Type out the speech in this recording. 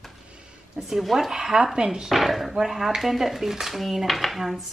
Let's see what happened here. What happened between Cancer?